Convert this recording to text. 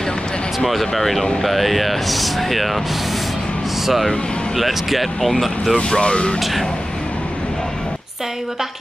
Long day. Tomorrow's a very long day, yes, yeah. So let's get on the road. So we're back.